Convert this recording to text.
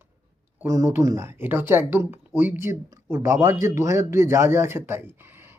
কোনো নতুন না। এটা হচ্ছে একদম ওই যে ওর বাবার যে 2002-এ যা যা আছে তাই।